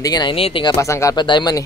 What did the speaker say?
Nah, ini tinggal pasang karpet diamond nih.